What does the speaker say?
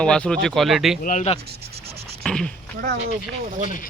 वासरूची quality.